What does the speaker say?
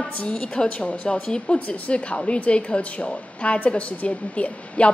击一颗球的时候，其实不只是考虑这一颗球，它在这个时间点要。